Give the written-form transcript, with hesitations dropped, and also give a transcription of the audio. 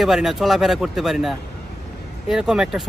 পারি না, চলাফেরা করতে পারি না, এরকম একটা।